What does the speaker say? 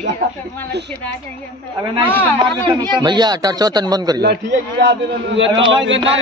भैया टर्चो तन बंद करियो।